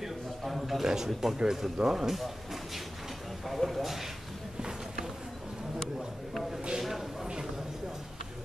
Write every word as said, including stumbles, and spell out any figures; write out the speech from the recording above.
Adesso li può anche mettere, eh?